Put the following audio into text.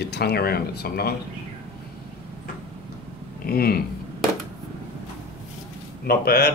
Your tongue around it sometimes. Not bad.